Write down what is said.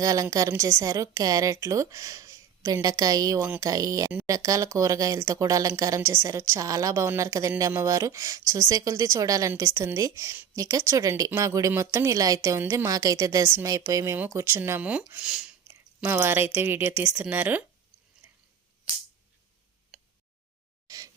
అలంకారం చేశారు. క్యారెట్లు, బెండకాయ, వంకాయ అన్ని రకాల కూరగాయలతో కూడా అలంకారం చేశారు. చాలా బాగున్నారు కదండి అమ్మవారు. చూసే కొలది చూడాలనిపిస్తుంది. ఇక చూడండి, మా గుడి మొత్తం ఇలా అయితే ఉంది. మాకైతే దర్శనం అయిపోయి మేము కూర్చున్నాము. మా వారైతే వీడియో తీస్తున్నారు.